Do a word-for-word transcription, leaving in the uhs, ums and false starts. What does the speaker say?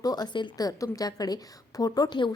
असेल तर तुमच्याकडे फोटो ठेवू.